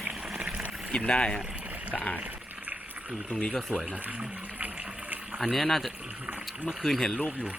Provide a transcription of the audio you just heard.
กินได้ฮะสะอาด ตรงนี้ก็สวยนะ อันเนี้ยน่าจะ เมื่อคืนเห็นรูปอยู่